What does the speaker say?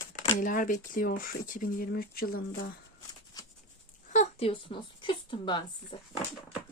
Neler bekliyor 2023 yılında? Hah diyorsunuz. Küstüm ben size.